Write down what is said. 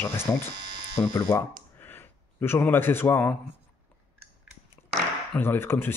Restante, comme on peut le voir. Le changement d'accessoires, hein. On les enlève comme ceci.